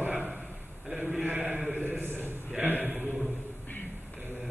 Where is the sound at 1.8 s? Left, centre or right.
Right.